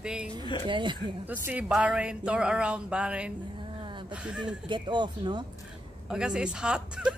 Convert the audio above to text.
To see Bahrain, tour around Bahrain. Yeah, but you didn't get off, no? Oh, kasi it's hot.